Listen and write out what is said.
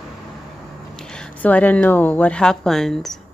So I don't know what happened.